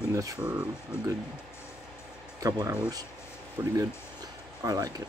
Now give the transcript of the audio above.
This for a good couple hours. Pretty good. I like it.